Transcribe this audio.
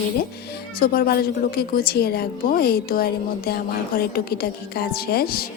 সোফার বালিশগুলোকে গুছিয়ে রাখবো। এই তো এর মধ্যে আমার ঘরে টুকিটাকি কাজ শেষ।